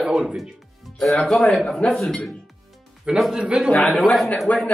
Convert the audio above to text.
في أول الفيديو. العقاب هيبقى في نفس الفيديو. في نفس الفيديو. يعني وإحنا.